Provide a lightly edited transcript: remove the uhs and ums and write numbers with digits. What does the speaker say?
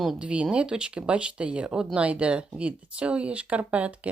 Дві ниточки, бачите, є. Одна йде від цієї шкарпетки.